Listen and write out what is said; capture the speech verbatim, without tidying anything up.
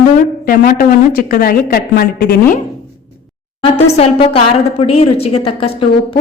ಒಂದು ಟೊಮೆಟೊವನ್ನು ಚಿಕ್ಕದಾಗಿ ಕಟ್ ಮಾಡಿಟ್ಟಿದ್ದೀನಿ ಮತ್ತು ಸ್ವಲ್ಪ ಖಾರದ ಪುಡಿ, ರುಚಿಗೆ ತಕ್ಕಷ್ಟು ಉಪ್ಪು.